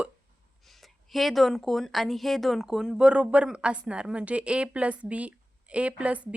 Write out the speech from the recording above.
हे दोन कोन आणि हे दोन कोन बरोबर असणार, म्हणजे A plus B, A plus B.